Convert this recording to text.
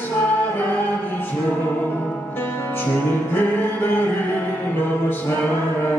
사랑이죠. 주님 그대를 너무 사랑.